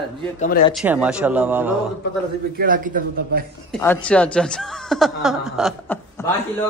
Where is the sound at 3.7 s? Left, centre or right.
Centre.